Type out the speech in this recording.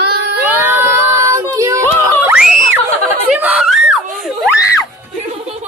Ah, cute! Si Mama!